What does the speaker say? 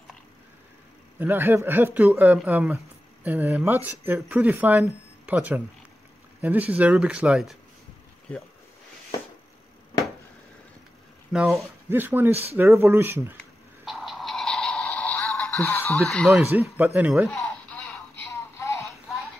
And I have to match a pretty fine pattern. And this is a Rubik's Slide here. Now this one is the Revolution. This is a bit noisy, but anyway.